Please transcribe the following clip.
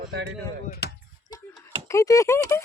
काय ते?